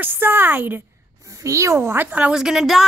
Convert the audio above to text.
Side. Phew, I thought I was gonna die.